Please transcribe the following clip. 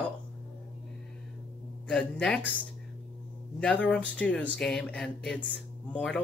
The next NetherRealm Studios game, and it's Mortal